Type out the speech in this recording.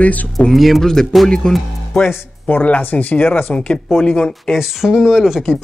O miembros de Polygon? Pues por la sencilla razón que Polygon es uno de los equipos